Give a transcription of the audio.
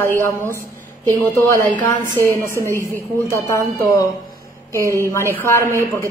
Digamos, tengo todo al alcance, no se me dificulta tanto el manejarme porque